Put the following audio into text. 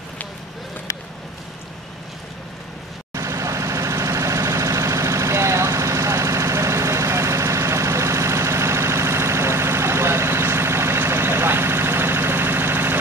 Yeah, I was going to say. Well, I think it's going to rain.